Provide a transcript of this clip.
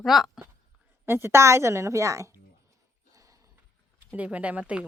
เนาะ มันสิตายซั่นเลยเนาะพี่อ้าย เดี๋ยวเพิ่นได้มาตื่ม